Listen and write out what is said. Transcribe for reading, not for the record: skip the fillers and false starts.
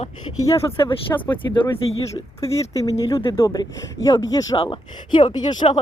І я ж оце весь час по цій дорозі їжджу. Повірте мені, люди добрі, я об'їжджала, я об'їжджала.